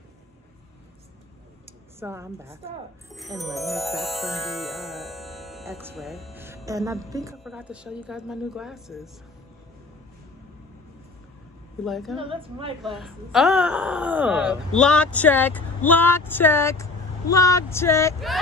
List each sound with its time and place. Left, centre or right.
1.7 s a woman's voice: centre
3.1 s music: centre
7.3 s speech: centre
11.8 s speech: centre
12.2 s a woman's voice: centre
12.8 s speech: centre